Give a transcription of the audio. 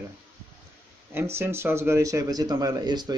एमसेन्ड search गरिसकेपछि तपाईहरुलाई यस्तो।